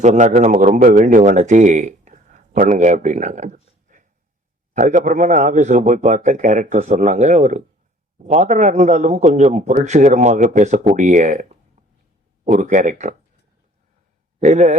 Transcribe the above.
சொன்னார், நமக்கு ரொம்ப வேண்டியவங்க அண்ணாச்சி, பண்ணுங்க அப்படின்னாங்க. அதுக்கப்புறமா நான் ஆஃபீஸுக்கு போய் பார்த்தேன், கேரக்டர் சொன்னாங்க. ஒரு ஃபாதராக இருந்தாலும் கொஞ்சம் புரட்சிகரமாக பேசக்கூடிய ஒரு கேரக்டர். இதில்.